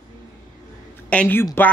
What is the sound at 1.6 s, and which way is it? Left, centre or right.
Speech, left.